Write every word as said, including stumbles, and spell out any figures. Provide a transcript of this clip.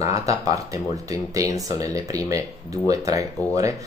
Parte molto intenso nelle prime due tre ore.